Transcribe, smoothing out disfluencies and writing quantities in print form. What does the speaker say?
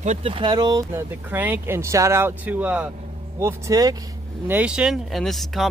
Put the pedals, the crank, and shout out to Wolftick Nation, and this is Comp